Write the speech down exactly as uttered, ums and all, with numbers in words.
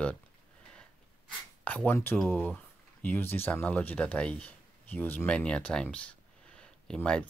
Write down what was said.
God. I want to use this analogy that I use many a times. It might